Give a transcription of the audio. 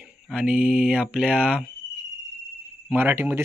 आणि आपल्या मराठीमध्ये.